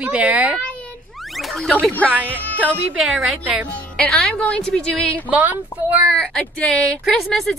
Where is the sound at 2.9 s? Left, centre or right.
Centre.